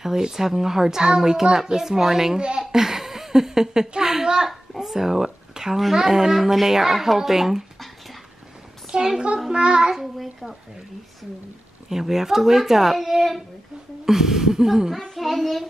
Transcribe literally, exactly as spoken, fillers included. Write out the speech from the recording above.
Elliot's having a hard time waking up this morning. So Callum and Linnea are helping. Can cook my wake up very soon. Yeah, we have to wake up.